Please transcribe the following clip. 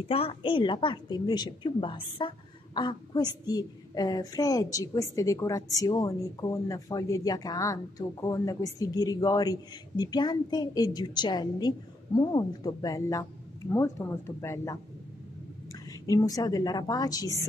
E la parte invece più bassa ha questi fregi, queste decorazioni con foglie di acanto, con questi ghirigori di piante e di uccelli, molto bella, molto molto bella. Il Museo dell'Arapacis